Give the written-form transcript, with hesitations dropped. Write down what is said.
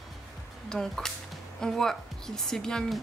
Donc on voit qu'il s'est bien mis.